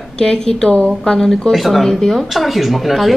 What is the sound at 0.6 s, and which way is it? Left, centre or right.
Speech, left.